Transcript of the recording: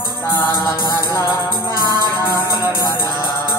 La la la la la la la la.